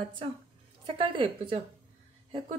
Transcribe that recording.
맞죠? 색깔도 예쁘죠?